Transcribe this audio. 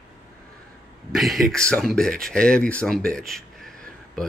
Big sumbitch, heavy sumbitch. But